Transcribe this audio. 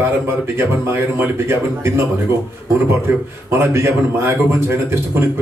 बारम्बार विज्ञापन मागेर मैले विज्ञापन दिन्न भनेको हुनुपर्थ्यो। मलाई विज्ञापन मागेको पनि छैन, त्यस्तो कुनै।